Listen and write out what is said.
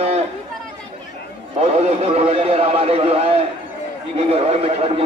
बहुत से वॉलंटियर हमारे जो है जिनके घर में छठ।